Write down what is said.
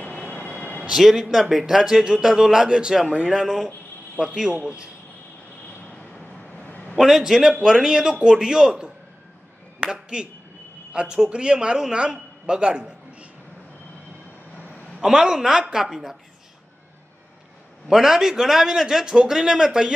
જે રીતના બેઠા છે જોતા તો લાગે છે આ મહિનાનો પતિ હોવો છે, પણ એ જેને પરણી એ તો કોઢિયો હતો. નક્કી આ છોકરીએ મારું નામ બગાડી નાખ્યું છે, અમારું નાક કાપી નાખ્યું છે. ભણાવી ગણાવીને જે છોકરીને મેં તૈયાર